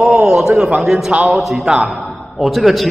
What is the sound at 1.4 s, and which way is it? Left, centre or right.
A man's voice, centre.